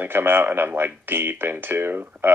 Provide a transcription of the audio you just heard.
Come out, and I'm like deep into.